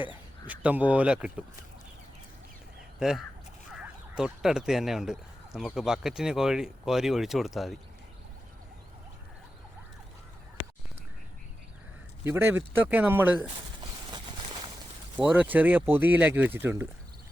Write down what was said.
ഇഷ്ടം പോലെ കിട്ടും. തൊട്ടടുത്ത് തന്നെ ഉണ്ട്. നമുക്ക് ബക്കറ്റിന് കോരി ഒഴിച്ചു കൊടുത്താൽ മതി. ഇവിടെ വിത്തൊക്കെ നമ്മൾ ഓരോ ചെറിയ പൊതിയിലാക്കി വെച്ചിട്ടുണ്ട്.